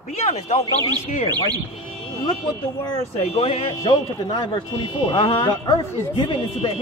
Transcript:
Be honest. Don't be scared. Right here. Look what the word say. Go ahead. Job chapter 9, verse 24. The earth is given into the